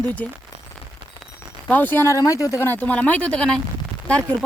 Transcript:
हिंदूचे. पाऊस येणार आहे माहिती होतं का नाही तुम्हाला? माहिती होतं का नाही तारखेवर?